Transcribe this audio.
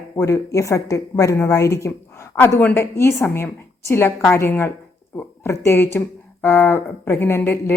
ഒരു എഫക്റ്റ് വരുന്നതായിരിക്കും. അതുകൊണ്ട് ഈ സമയം ചില കാര്യങ്ങൾ, പ്രത്യേകിച്ചും പ്രഗ്നന്റ്.